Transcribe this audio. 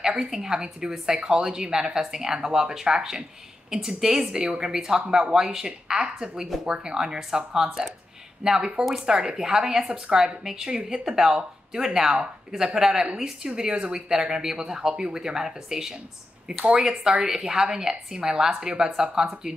Everything having to do with psychology, manifesting, and the law of attraction. In today's video, we're going to be talking about why you should actively be working on your self-concept. Now, before we start, if you haven't yet subscribed, make sure you hit the bell, do it now, because I put out at least 2 videos a week that are going to be able to help you with your manifestations. Before we get started, if you haven't yet seen my last video about self-concept, you